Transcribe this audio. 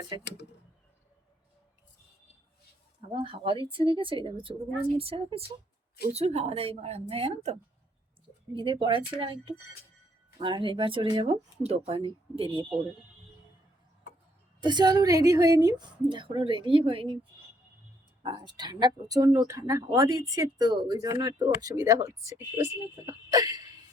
আবার হাওয়া দিচ্ছে দেখেছো? এই দেখো চুলগুলো নিচ্ছে, দেখেছো? প্রচুর হাওয়া দেয় বারান্দায়, জানো তো। মেয়েদের পড়াচ্ছিলাম একটু, আর এবার চলে যাবো দোকানে, বেরিয়ে পড়বো। তো চলো রেডি হয়ে নি, এখনো রেডি হয়নি। আর ঠান্ডা, প্রচন্ড ঠান্ডা হাওয়া দিচ্ছে তো, ওই জন্য একটু অসুবিধা হচ্ছে, বুঝলে তো।